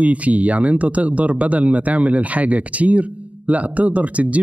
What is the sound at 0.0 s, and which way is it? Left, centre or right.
Speech, right.